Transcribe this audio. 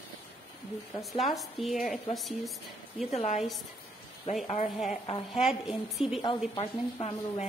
Because last year it was utilized by our head in TBL department, Ma'am Rowena.